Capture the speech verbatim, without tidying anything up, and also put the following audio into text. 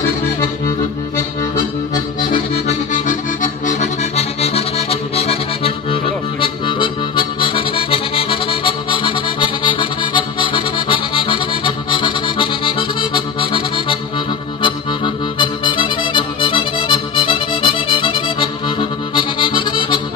Ce l'ho su YouTube.